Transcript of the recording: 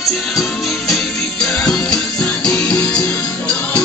Tell me, baby girl, 'cause I need to know.